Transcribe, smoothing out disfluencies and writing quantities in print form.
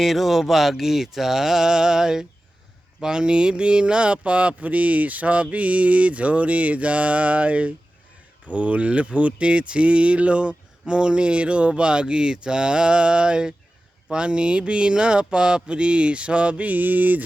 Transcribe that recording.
বাগিচায়, পানি বিনা পাপড়ি সবই ঝরে যায়। ফুল ফুটেছিল মনের বাগিচায়, পানি বিনা পাপড়ি সবই।